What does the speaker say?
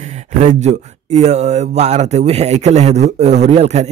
Rajo iyo maaragtay wixii ay ka lahayd horyaalkan.